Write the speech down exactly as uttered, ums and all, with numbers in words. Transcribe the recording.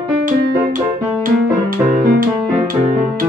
(no speech)